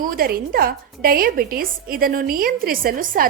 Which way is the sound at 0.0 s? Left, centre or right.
Right.